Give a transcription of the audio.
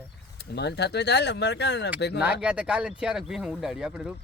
મન થતું હોય તો હાલ, અમારે કાં ભેગું. ના ગયા તો કાલે જ ચારક ભીહું ઉડાડી આપણે.